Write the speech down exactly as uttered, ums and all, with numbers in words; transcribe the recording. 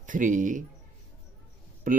three.